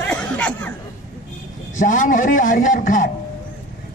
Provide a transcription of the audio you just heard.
श्याम हरी आर्यन खाट।